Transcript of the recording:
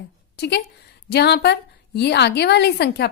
ठीक है, जहां पर ये आगे वाली संख्या।